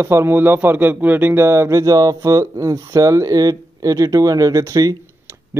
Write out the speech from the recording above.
Formula for calculating the average of cell 82 and 83.